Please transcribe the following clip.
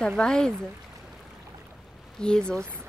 Weise. Jesus.